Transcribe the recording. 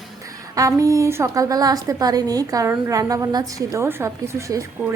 আমি সকালবেলা আসতে পারিনি, কারণ রান্নাবান্না ছিল, সব কিছু শেষ করে।